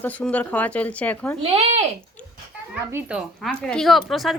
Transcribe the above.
কত সুন্দর খাওয়া চলছে এখন। লে আবি তো। কি গো প্রসাদ?